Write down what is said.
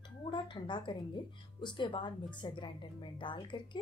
थोड़ा ठंडा करेंगे, उसके बाद मिक्सर ग्राइंडर में डाल करके।